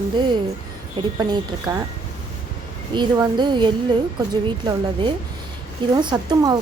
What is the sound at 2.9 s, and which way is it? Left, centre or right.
Speech, centre.